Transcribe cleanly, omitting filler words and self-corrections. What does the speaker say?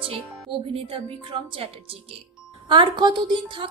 অভিনেতা বিক্রম চ্যাটার্জিকে। আর কতদিন।